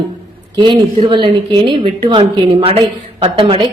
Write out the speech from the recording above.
கேணி, திருவல்லணி கேணி, வெட்டுவான் கேணி, மடை, பத்தமடை,